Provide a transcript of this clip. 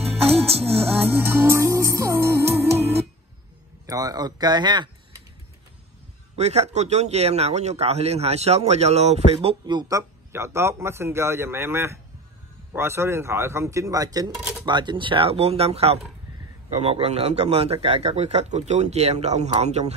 Ai chờ ai cuối sông. Rồi ok ha. Quý khách cô chú anh chị em nào có nhu cầu thì liên hệ sớm qua Zalo, Facebook, YouTube, Chợ Tốt, Messenger giùm em ha. Qua số điện thoại 0939 396 480. Rồi một lần nữa em cảm ơn tất cả các quý khách cô chú anh chị em đã ủng hộ trong.